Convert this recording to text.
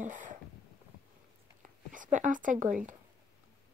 Elle s'appelle Instagold.